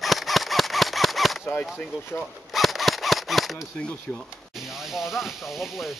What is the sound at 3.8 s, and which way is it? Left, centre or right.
Speech, centre.